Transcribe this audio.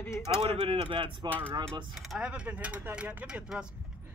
I would have been in a bad spot regardless. I haven't been hit with that yet. Give me a thrust.